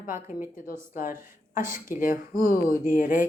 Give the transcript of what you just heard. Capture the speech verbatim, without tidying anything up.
Merhaba kıymetli dostlar. Aşk ile hu diyerek.